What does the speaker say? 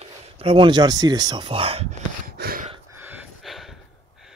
But I wanted y'all to see this so far.